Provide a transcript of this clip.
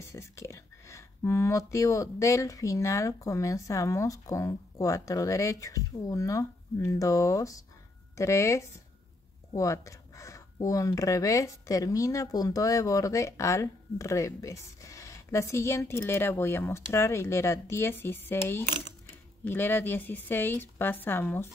Veces quieran. Motivo del final, comenzamos con 4 derechos. 1, 2, 3, 4. Un revés, termina punto de borde al revés. La siguiente hilera voy a mostrar, hilera 16. Hilera 16, pasamos.